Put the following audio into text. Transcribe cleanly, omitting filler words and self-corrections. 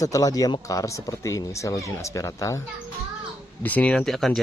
Setelah dia mekar seperti ini, Coelogyne asperata, di sini nanti akan